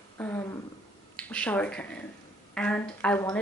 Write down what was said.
shower curtain, and I wanted